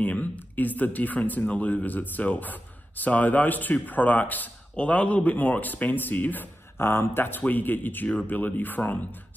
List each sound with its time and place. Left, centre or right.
0.0 s speech: left